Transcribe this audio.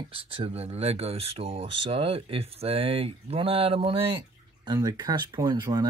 Next to the Lego store. So if they run out of money and the cash points run